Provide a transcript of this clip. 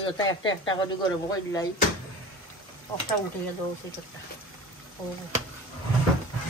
ওটা একটা একটা করি গরম করিলাই। একটা উঠে গেল সেটা। ও।